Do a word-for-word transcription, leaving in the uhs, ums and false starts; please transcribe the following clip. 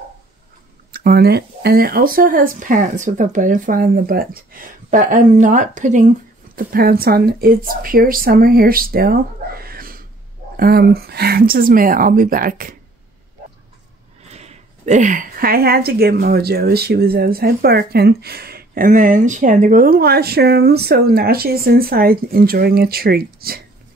on it. And it also has pants with a butterfly on the butt. But I'm not putting the pants on. It's pure summer here still. Um, just a minute, I'll be back. There, I had to get Mojo. She was outside barking. And then she had to go to the washroom. So now she's inside enjoying a treat.